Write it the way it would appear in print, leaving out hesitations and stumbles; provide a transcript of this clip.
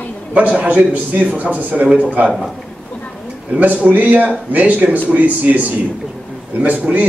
برشا حاجات باش تصير في ال5 سنوات القادمة. المسؤولية ماهيش كان مسؤولية سياسية، المسؤولية.